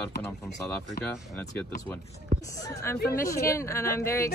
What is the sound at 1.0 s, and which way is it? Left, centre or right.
Speech, left.